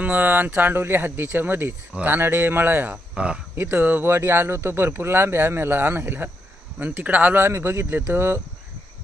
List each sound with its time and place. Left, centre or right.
0.0 s speech: right
3.2 s speech: right
3.5 s speech: right
4.0 s speech: right
7.5 s speech: right